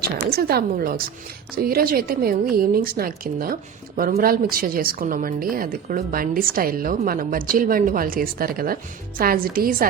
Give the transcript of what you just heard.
Channel Sithamma vlogs. So ఈరోజు అయితే మేము ఈవినింగ్ స్నాక్ కింద మరుమరాలు మిక్చర్ చేసుకున్నామండి. అది కూడా బండి స్టైల్లో, మన బజ్జీల బండి వాళ్ళు చేస్తారు కదా, so as it is.